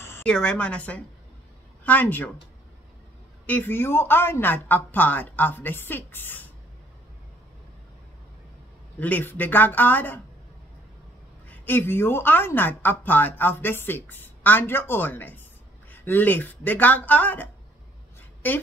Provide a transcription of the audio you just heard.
Hear what man I say? Andrew, if you are not a part of the six, lift the gag order. If you are not a part of the six, Andrew Holness, lift the gag order. If